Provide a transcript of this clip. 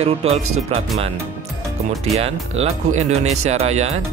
Rudolf Supratman. Kemudian lagu Indonesia Raya